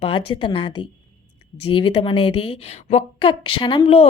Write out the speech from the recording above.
బాధ్యత నాది. జీవితం అనేది ఒక్క క్షణంలో.